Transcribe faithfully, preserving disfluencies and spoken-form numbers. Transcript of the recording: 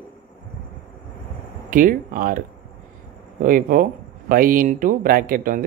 கீழ் ஆறு. ஸோ இப்போது five into bracket வந்து.